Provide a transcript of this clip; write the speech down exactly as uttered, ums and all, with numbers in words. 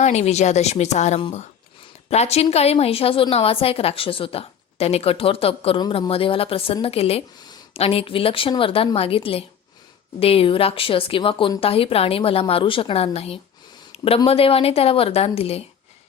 आणि विजयादशमीचा आरंभ. प्राचीन काळी महिषासूर नावाचा एक राक्षस होता. त्याने कठोर तप करून ब्रह्मदेवाला प्रसन्न केले आणि एक विलक्षण वरदान मागितले. देव, राक्षस किंवा कोणताही प्राणी मला मारू शकणार नाही. ब्रह्मदेवाने त्याला वरदान दिले.